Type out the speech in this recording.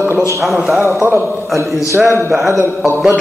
الله سبحانه وتعالى طلب الإنسان بعدم الضجر.